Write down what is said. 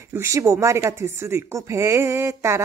65마리가 들 수도 있고 배에 따라.